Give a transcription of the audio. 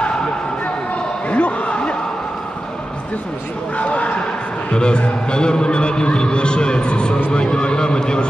Леха, пиздец он. Раз. Ковер номер 1 приглашается. 42 килограмма девушка.